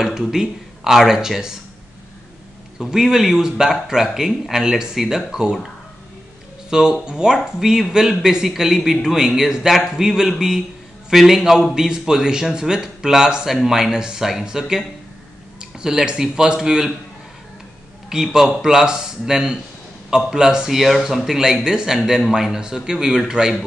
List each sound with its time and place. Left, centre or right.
0.0 s speech: centre
2.8 s a man's voice: centre
6.7 s a man's voice: centre
18.1 s a man's voice: centre